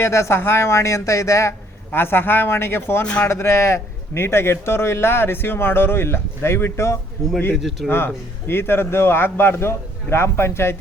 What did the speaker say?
ಸಹಾಯವಾಣಿ ಅಂತ ಇದೆ. ಆ ಸಹಾಯವಾಣಿಗೆ ಫೋನ್ ಮಾಡಿದ್ರೆ ನೀಟಾಗಿ ಎತ್ತೋರು ಇಲ್ಲ, ರಿಸೀವ್ ಮಾಡೋರು ಇಲ್ಲ. ದಯವಿಟ್ಟು ಈ ಥರದ್ದು ಆಗಬಾರ್ದು. ಗ್ರಾಮ ಪಂಚಾಯತಿ.